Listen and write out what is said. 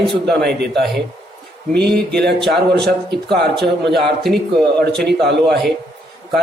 सुद्धा नाही देत आहे. मी गेल्या 4 वर्षात इतका म्हणजे आर्थिक अडचणीत आलो आहे. कारण.